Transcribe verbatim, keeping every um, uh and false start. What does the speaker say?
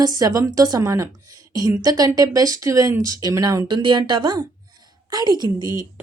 శవంతో సమానం. ఇంతకంటే best revenge ఏమైనా ఉంటుంది అంటావా? అడిగింది.